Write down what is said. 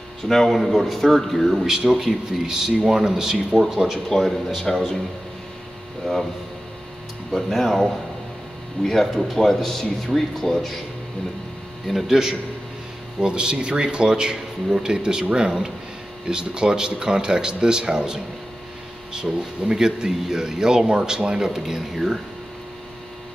So now when we go to third gear, we still keep the C1 and the C4 clutch applied in this housing, but now we have to apply the C3 clutch in addition. Well, the C3 clutch, if we rotate this around, is the clutch that contacts this housing. So let me get the yellow marks lined up again here.